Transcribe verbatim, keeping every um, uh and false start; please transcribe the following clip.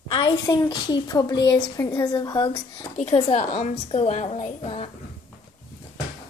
I think she probably is Princess of Hugs because her arms go out like that.